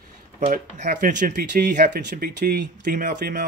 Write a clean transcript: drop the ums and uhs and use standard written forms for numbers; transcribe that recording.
But half inch NPT, half inch NPT, female, female.